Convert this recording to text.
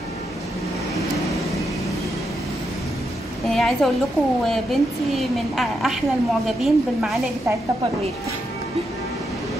عايزه أقول لكم بنتي من أحلى المعجبين بالمعالق بتاعت Tupperware.